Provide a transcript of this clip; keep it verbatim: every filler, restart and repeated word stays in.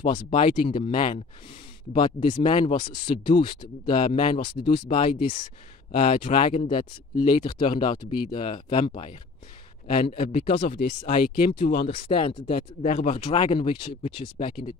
Was biting the man. But this man was seduced. The man was seduced by this uh, dragon that later turned out to be the vampire. And uh, because of this, I came to understand that there were dragon witch- witches back in the